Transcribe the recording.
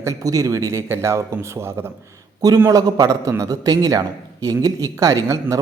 പുതിയൊരു വീഡിയോയിലേക്ക് എല്ലാവർക്കും സ്വാഗതം. കുരുമുളക് പടർത്തുന്നത് തെങ്ങിലാണോ? എങ്കിൽ ഇക്കാര്യങ്ങൾ.